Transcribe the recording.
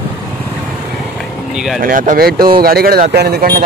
निघालो. आणि आता वे टू गाडीकडे जातोय आणि तिकडनं.